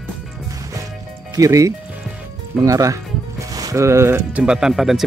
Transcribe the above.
Kiri mengarah ke jembatan Padan.